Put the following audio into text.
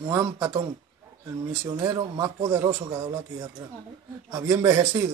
Juan Patón, el misionero más poderoso que ha dado la tierra. Había envejecido.